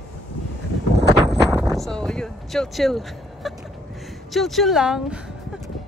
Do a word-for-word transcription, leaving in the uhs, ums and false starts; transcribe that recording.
So, yun. Chill, chill. Chill, chill lang.